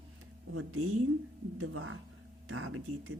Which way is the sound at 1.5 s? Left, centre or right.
Right.